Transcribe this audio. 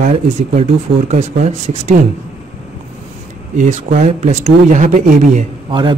Is equal to 4 का square 16, a square plus 2, यहाँ पे ए बी है और अब।